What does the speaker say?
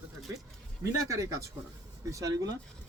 থাকবে মিনাকারি কাজ করা এই শাড়িগুলো।